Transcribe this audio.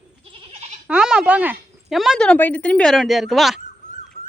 ஆமாம் போங்க. எம்மா தூரம் போயிட்டு திரும்பி வர வேண்டியதாக இருக்கு. வா.